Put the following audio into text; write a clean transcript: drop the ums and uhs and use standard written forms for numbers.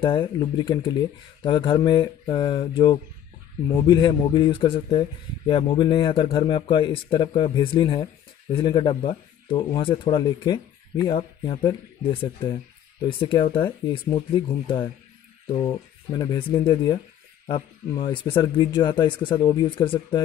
है लुब्रिकेंट के लिए। तो अगर घर में जो मोबिल है, मोबिल यूज़ कर सकते हैं, या मोबिल नहीं है अगर घर में आपका इस तरफ का वेसलिन है, वेसलिन का डब्बा, तो वहाँ से थोड़ा लेके भी आप यहाँ पर दे सकते हैं। तो इससे क्या होता है, ये स्मूथली घूमता है। तो मैंने वेसलिन दे दिया। आप स्पेशल ग्रीस जो आता है इसके साथ वो भी यूज़ कर सकता है।